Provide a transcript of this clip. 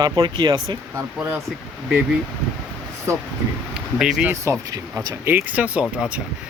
তারপর কি আছে? তারপরে আছে baby soft cream. Baby soft cream, আচ্ছা, এক্সট্রা সফট, আচ্ছা।